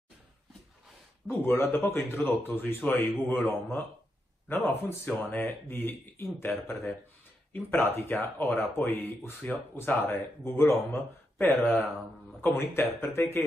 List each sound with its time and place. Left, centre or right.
1.4 s speech: left; by 3.5 s centre
4.5 s speech: left